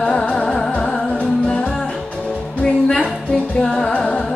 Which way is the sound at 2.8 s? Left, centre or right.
Centre.